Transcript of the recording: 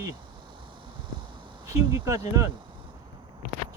키우기까지는.